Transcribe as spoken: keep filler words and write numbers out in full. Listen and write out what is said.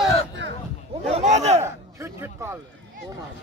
Bo'lmadi. Chut-chut qoldi. Bo'lmadi.